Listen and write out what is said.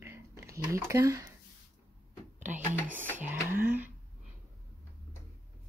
Liga pra reiniciar.